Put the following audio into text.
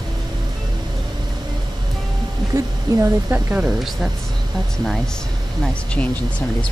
Good, you know, they've got gutters. That's nice. Nice change in some of these.